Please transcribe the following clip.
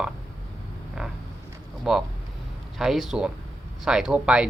อด นะ บอก ใช้สวมใส่ทั่วไป